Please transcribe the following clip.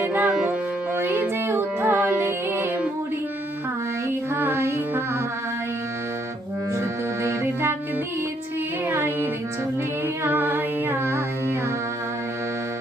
না গো, ওই যে উথলে মরি, high high high. পৌষ তোদের ডাক দিয়েছে, আয় রে চলে আয় আয় আয়।